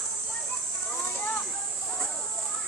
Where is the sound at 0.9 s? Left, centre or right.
Left.